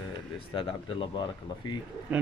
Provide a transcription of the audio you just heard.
الأستاذ عبد الله، بارك الله فيك.